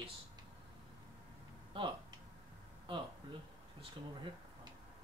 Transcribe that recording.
Oh. Oh, really? Just come over here? Oh.